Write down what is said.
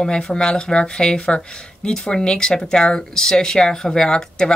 Mijn voormalig werkgever. Niet voor niks heb ik daar 6 jaar gewerkt. Terwijl